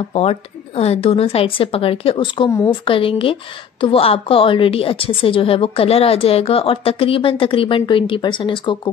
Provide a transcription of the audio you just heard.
Pot दोनों side से पकड़ के उसको मूव करेंगे तो वो आपका ऑलरेडी अच्छे से जो है वो कलर आ जाएगा और तकरीबन 20% इसको।